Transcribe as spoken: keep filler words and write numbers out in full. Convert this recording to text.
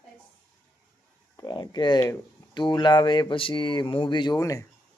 કારણ કે તું લાવે એ પછી હું બી જોઉં ને.